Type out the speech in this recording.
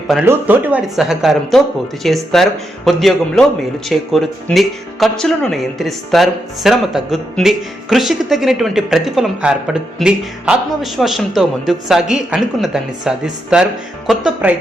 పనులు తోటివారి సహకారంతో పూర్తి చేస్తారు. ఉద్యోగంలో మేలు చేకూరుతుంది. ఖర్చులను నియంత్రిస్తారు. శ్రమ తగ్గుతుంది. కృషికి తగినటువంటి ప్రతిఫలం ఏర్పడుతుంది. ఆత్మవిశ్వాసంతో ముందుకు సాగి అనుకున్న దాన్ని సాధిస్తారు. కొత్త